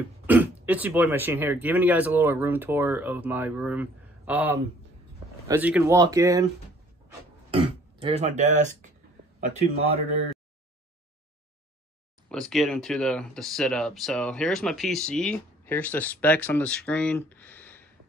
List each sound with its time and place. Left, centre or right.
0.3 s speech: centre
7.5 s speech: centre
12.3 s speech: centre